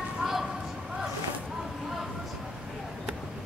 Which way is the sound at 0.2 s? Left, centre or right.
Centre.